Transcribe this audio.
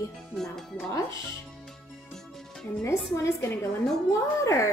Mouthwash. And this one is gonna go in the water.